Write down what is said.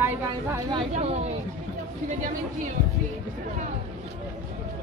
Vai, vai, vai, vai, corri. Ci vediamo in giro, sì.